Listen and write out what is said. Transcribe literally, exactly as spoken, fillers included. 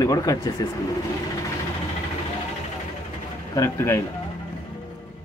కూడా కట్ చేసేసుకుందాం కరెక్ట్గా ఇలా.